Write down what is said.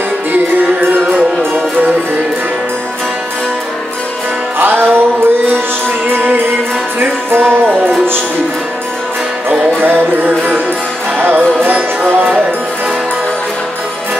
Dear overhead. I always seem to fall asleep, no matter how I try.